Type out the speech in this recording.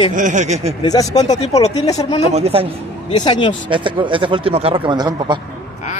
¿Desde hace cuánto tiempo lo tienes, hermano? Como 10 años. 10 años. Este fue el último carro que manejó mi papá. Ah,